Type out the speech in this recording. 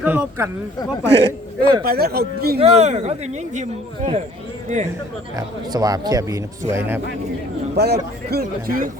ก็ลบกันว่าไป เออไปแล้วเขายิง เออเขาจะยิงทีมเออนี่ ครับสวาบแคบดีนะสวยนะครับ ไปแล้วคือชื่อ